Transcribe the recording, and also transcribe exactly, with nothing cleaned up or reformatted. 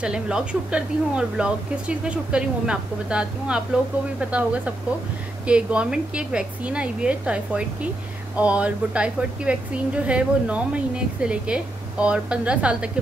चलें vlog shoot करती हूँ और व्लॉग किस चीज़ का शूट कर रही हूँ वो मैं आपको बताती हूँ। आप लोगों को भी पता होगा सबको कि गवर्नमेंट की एक वैक्सीन आई हुई है टाइफॉइड की, और वो टाइफॉइड की वैक्सीन जो है वो नौ महीने से लेके और पंद्रह साल तक के।